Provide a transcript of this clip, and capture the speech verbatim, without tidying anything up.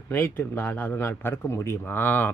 நினைத்திருந்தால் அதனால் பறக்க முடியுமா?